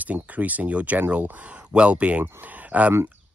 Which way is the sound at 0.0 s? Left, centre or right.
Right.